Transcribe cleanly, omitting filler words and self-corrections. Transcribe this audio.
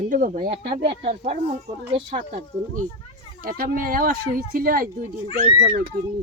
বাবা, একটা বেটার পর মনে করো যে 7-8 জন একটা মেয়ে অসুখ ছিল, আজ 2 দিন যাই জামাই।